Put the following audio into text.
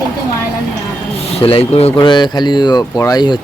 সেলাই করে করে খালি পড়াই হচ্ছে।